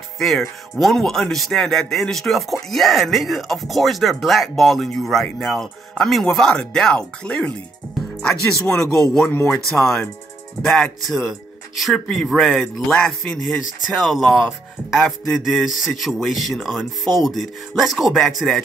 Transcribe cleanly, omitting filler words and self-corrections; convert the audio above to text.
Fair. One will understand that the industry, of course, yeah, nigga, of course they're blackballing you right now. I mean, without a doubt, clearly. I just want to go one more time back to Trippie Redd laughing his tail off after this situation unfolded. Let's go back to that.